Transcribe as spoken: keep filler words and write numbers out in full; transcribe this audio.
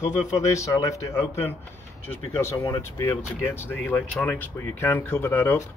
Cover for this, I left it open just because I wanted to be able to get to the electronics, but you can cover that up.